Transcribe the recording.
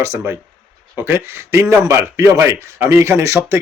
পারছেন ভাই। ওকে, 3 নাম্বার প্রিয় ভাই, আমি এখানে সব থেকে